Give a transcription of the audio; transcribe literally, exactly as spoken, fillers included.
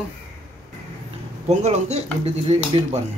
பொங்கல் வந்து எப்படி எப்படி இருக்கு பாருங்க.